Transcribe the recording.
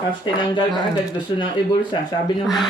Tapos tinanggal ka agad, gusto nang ibulsa. Sabi ng mga